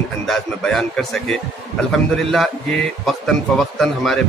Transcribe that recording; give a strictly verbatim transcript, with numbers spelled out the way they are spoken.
अंदाज में बयान कर सके। अल्हम्दुलिल्लाह ये वक्तन फ़वक्तन हमारे।